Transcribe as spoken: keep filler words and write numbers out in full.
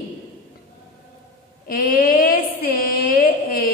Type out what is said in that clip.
ए से।